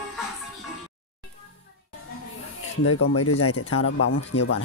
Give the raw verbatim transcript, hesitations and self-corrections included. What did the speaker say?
Đây có mấy đôi giày thể thao đá bóng, nhiều bạn.